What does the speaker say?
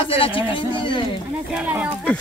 La chiquilín.